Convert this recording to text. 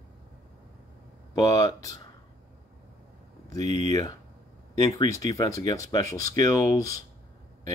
But the increased defense against special skills.